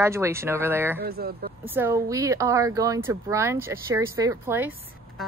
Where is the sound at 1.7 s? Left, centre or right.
Centre.